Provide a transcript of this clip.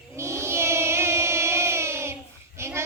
நீயே. எங்கள்.